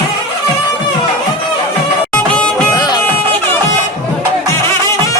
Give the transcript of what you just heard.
(no speech)